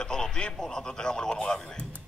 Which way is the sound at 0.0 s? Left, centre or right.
Centre.